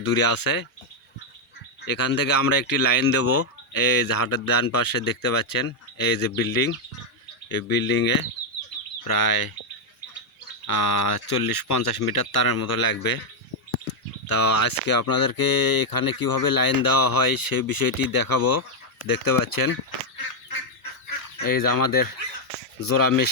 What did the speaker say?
দূরে আছে। এখান থেকে আমরা একটি লাইন দেব। এই যে হাটের ডান পাশে দেখতে পাচ্ছেন এই যে বিল্ডিং, এই বিল্ডিংয়ে প্রায় 40-50 মিটার তারের মতো লাগবে। তো আজকে আপনাদেরকে এখানে কিভাবে লাইন দেওয়া হয় সেই বিষয়টি দেখাবো। দেখতে পাচ্ছেন এই যে আমাদের জোড়া।